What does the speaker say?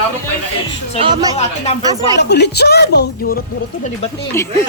So yung ating number one. Ako lechon! Mo, yurot-yurot to nalibating.